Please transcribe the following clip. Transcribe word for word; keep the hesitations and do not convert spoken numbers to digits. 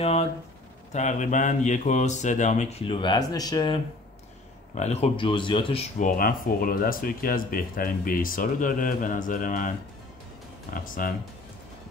میاد. تقریبا یک و سه دهم کیلو وزنشه، ولی خب جزئیاتش واقعا فوق العاده است و یکی از بهترین base ها رو داره به نظر من، مخصوصا.